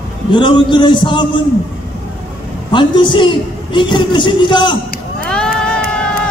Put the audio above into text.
여러분들의 싸움은 반드시 이길 것입니다.